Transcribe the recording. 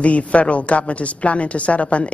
The federal government is planning to set up an